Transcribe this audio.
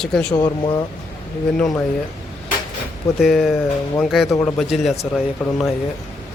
Chicken shawarma ఇవన్నీ ఉన్నాయి. పోతే వంకాయతో కూడా బజ్జీలు చేస్తారు, అవి ఇక్కడ ఉన్నాయి.